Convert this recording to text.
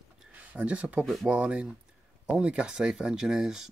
And just a public warning, only gas safe engineers